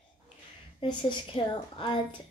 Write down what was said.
This is cool. And